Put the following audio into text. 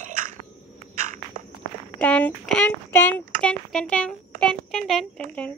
Dun dun dun dun dun dun dun dun dun dun.